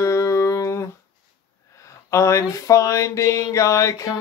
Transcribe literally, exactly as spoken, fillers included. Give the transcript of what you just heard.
I'm finding I can.